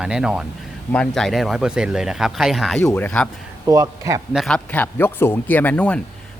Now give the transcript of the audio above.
แน่นอน มั่นใจได้100%เลยนะครับ ใครหาอยู่นะครับ ตัว cab นะครับ cab ยกสูงเกียร์ manual.